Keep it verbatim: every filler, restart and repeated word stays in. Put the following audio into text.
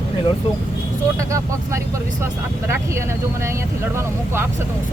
લડશો? સો ટકા પક્ષ મારી ઉપર વિશ્વાસ આપ- રાખી અને જો મને અહીંયાથી લડવાનો મોકો આપશે તો હું.